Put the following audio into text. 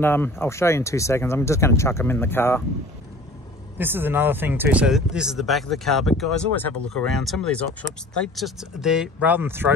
I'll show you in 2 seconds. I'm just going to chuck them in the car. This is another thing too. So this is the back of the car, but guys, always have a look around. Some of these op shops, they rather than throw